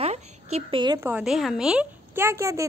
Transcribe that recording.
कि पेड़ पौधे हमें क्या क्या देते।